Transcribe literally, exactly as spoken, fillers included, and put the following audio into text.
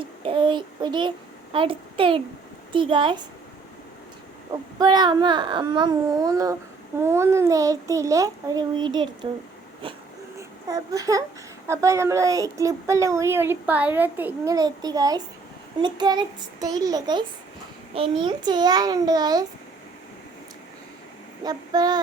ഒരു അടുത്തെത്തി ഗായ്സ്. ഇപ്പോഴമ്മ അമ്മ മൂന്ന് മൂന്ന് നേരത്തിലെ ഒരു വീഡിയോ എടുത്തു. അപ്പോൾ അപ്പോൾ നമ്മൾ ക്ലിപ്പെല്ലാം ഊരി ഒരു പഴത്ത് ഇങ്ങനെ എത്തി ഗായ്സ്. എനിക്കാണ് സ്റ്റൈലില്ല ഗൈസ്, ഇനിയും ചെയ്യാനുണ്ട് ഗായ്സ്. അപ്പോൾ.